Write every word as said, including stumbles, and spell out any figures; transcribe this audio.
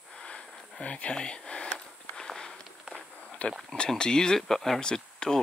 Okay. I don't intend to use it, but there is a door.